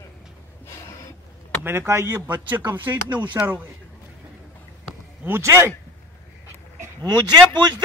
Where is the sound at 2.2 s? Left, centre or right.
Right.